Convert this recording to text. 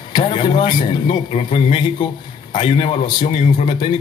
Claro que lo hacen. No, por ejemplo, en México hay una evaluación y un informe técnico.